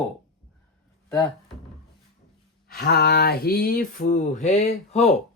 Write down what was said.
তা হা হি ফু হে হো।